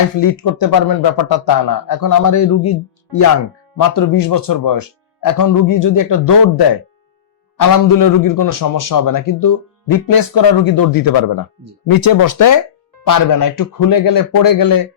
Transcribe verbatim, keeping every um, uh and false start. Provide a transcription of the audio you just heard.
Lead করতে পারবেন ব্যাপারটা তা না। এখন আমার এই রুগী ইয়াং, মাত্র বিশ বছর বয়স। এখন রুগী যদি একটা দৌড় দেয়, আলহামদুলিল্লাহ রুগীর কোনো সমস্যা হবে না, কিন্তু রিপ্লেস করা রুগী দৌড় দিতে পারবে না, নিচে বসতে পারবে না, একটু খুলে গেলে পড়ে গেলে।